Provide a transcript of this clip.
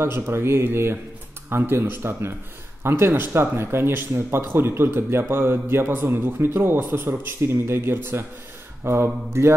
Также проверили антенну штатную. Антенна штатная, конечно, подходит только для диапазона двухметрового 144 МГц. Для